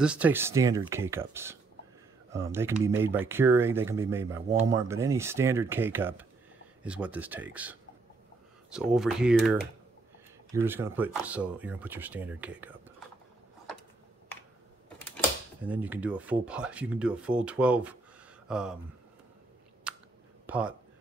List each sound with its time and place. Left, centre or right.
0.0 s speech: centre
8.7 s speech: centre
15.0 s speech: centre
19.9 s chewing: centre
20.4 s speech: centre